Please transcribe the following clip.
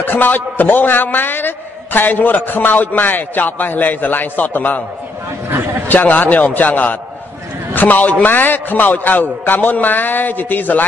ខ្មោចដំបងហៅម៉ែណា ថែមឈ្មោះថាខ្មោចម៉ែ ចប់ហើយ លែងស្រឡាញ់សុតត្មង។ ចឹងអត់ញោម? ចឹងអត់? ខ្មោចម៉ែ ខ្មោចឪ កាលមុនម៉ែជាទីស្រឡាញ់។